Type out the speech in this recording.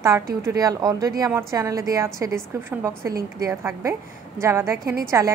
তার tutorial already আমার চ্যানেলে দেওয়া আছে, ডিসক্রিপশন বক্সে লিঙ্ক দেওয়া থাকবে। যারা দেখেনি চাইলে।